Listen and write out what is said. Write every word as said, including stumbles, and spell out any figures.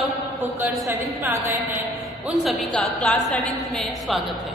होकर सेवेंथ में आ गए हैं, उन सभी का क्लास सेवेंथ में स्वागत है।